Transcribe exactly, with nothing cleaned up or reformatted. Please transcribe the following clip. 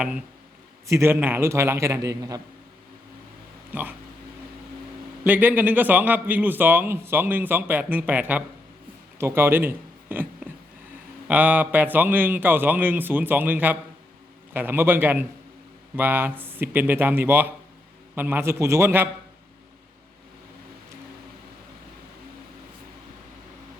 สิเดินหน้าหรือถอยหลังแค่นั้นเองนะครับ เนาะ เลขเด่นกันหนึ่งกับสองครับ วิ่งลูดสองสองหนึ่งสองแปดหนึ่งแปดครับ ตัวเก่าได้นี่ อ่าแปดสองหนึ่งเก้าสองหนึ่งศูนย์สองหนึ่งครับ ก็ทำมาเบิ่งกัน ว่าสิเป็นไปตามนี่บ่ มันมาสุผู้สุคนครับ